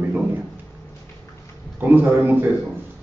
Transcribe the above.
Babilonia. ¿Cómo sabemos eso?